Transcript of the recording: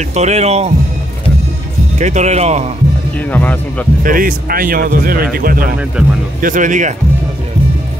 El torero. ¿Qué torero? Aquí nada más un ratito. Feliz año 2024. Igualmente, hermano. Dios te bendiga.